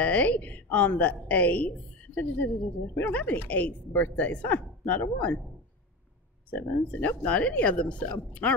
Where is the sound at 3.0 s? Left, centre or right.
Left.